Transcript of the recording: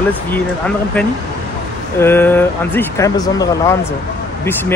Alles wie in den anderen Penny. An sich kein besonderer Laden so. Ein bisschen mehr.